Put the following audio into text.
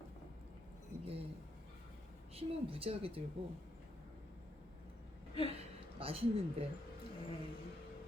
이게 힘은 무지하게 들고 맛있는데.